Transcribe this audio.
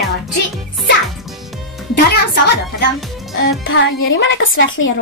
Oči sad. Da li vam se ovo dopada? Pa, jer ima neka svetlija.